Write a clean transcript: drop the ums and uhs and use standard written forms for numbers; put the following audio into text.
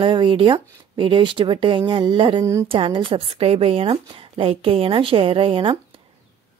Video ഇഷ്ടപ്പെട്ട് കഴിഞ്ഞാൽ എല്ലാവരും ചാനൽ സബ്സ്ക്രൈബ് ചെയ്യണം, ലൈക്ക് ചെയ്യണം, ഷെയർ ചെയ്യണം.